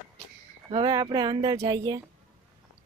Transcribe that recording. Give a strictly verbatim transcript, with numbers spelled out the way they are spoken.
હવે આપણે અંદર જઈએ.